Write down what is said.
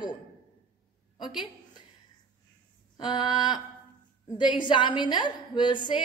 Bone. Okay. The examiner will say,